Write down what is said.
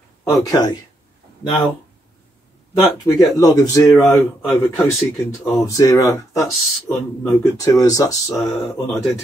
Okay, now that we get log of 0 over cosecant of 0. That's no good to us. That's unidentified.